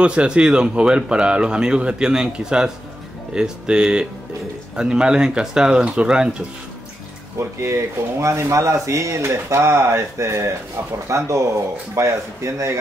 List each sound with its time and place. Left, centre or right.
0.0 s speech: centre
7.3 s speech: right